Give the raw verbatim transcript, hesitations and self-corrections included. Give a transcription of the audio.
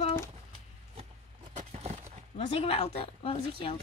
Wat zeggen wij altijd? Wat zeg je altijd?